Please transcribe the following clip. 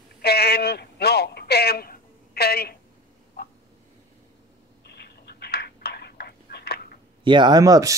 N, no, M, K. Yeah, I'm up.